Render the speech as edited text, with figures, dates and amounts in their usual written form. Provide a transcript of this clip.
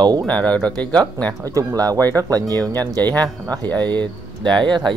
Đủ nè, rồi rồi cây gấc nè, nói chung là quay rất là nhiều nha anh chị ha. Nó thì để thời.